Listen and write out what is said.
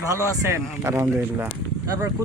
ভালো আছেন? আলহামদুলিল্লাহ। তারপর।